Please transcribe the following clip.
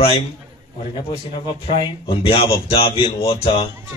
Prime. Tenebo sii Nova Prime. On behalf of Davil Water.